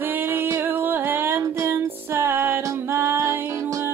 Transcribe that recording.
Your hand inside of mine.